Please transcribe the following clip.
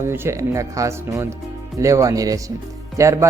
છે, એમને ખાસ નોંધ લેવાની રહેશે. ત્યારબાદ.